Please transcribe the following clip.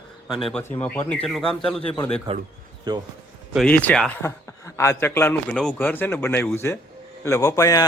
અને પછી એમાં ફર્નિચરનું કામ ચાલુ છે, એ પણ દેખાડું. જો, તો એ છે આ ચકલાનું નવું ઘર છે ને બનાવ્યું છે. એટલે પપ્પા અહીંયા.